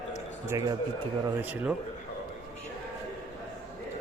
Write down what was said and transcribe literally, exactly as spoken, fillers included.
জায়গা বৃদ্ধি করা হয়েছিল।